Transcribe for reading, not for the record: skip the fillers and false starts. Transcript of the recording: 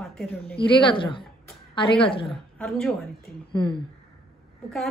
ಇರೇಗಾದ್ರ ಅರೆಗಾದ್ರ. ಅರ್ಂಜು ಅರಿತೀನಿ. ಬೊಕ.